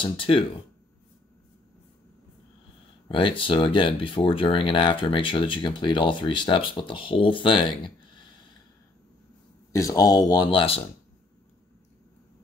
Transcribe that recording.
2. Right? So again, before, during, and after, make sure that you complete all three steps, but the whole thing is all one lesson.